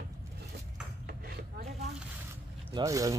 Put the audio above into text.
Rồi đây con. Đó gần.